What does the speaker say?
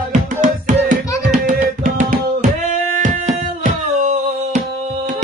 Hello.